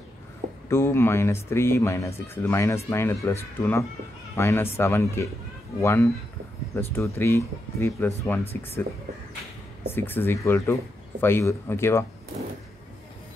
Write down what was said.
2 minus 3 minus 6, இது minus 9 plus 2னா minus 7k. 1 plus 2 3, 3 plus 1 6, 6 is equal to 5. ஓகேவா?